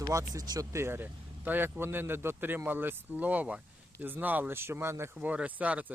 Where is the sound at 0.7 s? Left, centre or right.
Right.